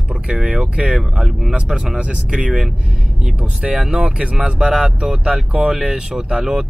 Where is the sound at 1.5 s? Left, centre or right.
Right.